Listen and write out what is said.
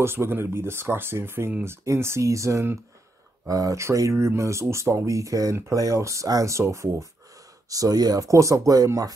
We're going to be discussing things in season, trade rumors, All-Star Weekend, playoffs, and so forth. So yeah, of course, I've got in my